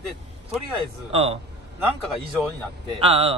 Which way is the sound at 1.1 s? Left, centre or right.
Centre.